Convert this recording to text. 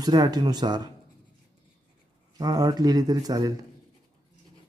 दुसऱ्या अटीनुसार, अट लिहिली तरी चालेल.